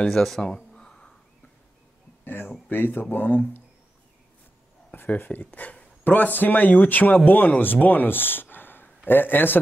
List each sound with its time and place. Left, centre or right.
0.0 s speech: centre
0.6 s a sound: centre
2.2 s speech: left
4.9 s speech: left